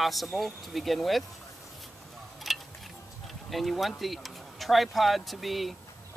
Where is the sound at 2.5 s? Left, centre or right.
Centre.